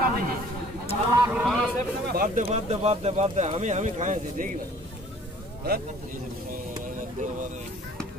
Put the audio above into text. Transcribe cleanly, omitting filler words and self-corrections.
বাদ দে বাদ দে বাদ দে বাদ দে, আমি খাইছি দেখি না। হ্যাঁ।